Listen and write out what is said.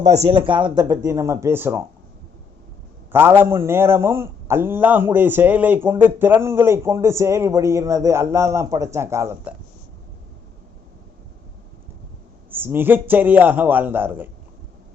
பாஷையில் காலத்தை பற்றி நம்ம பேசுகிறோம். காலமும் நேரமும் அல்லாஹ்வுடைய செயலை கொண்டு, திறன்களை கொண்டு செயல்படுகிறது. அல்லாஹ் தான் படைத்தான் காலத்தை. மிகச்சரியாக வாழ்ந்தார்கள்.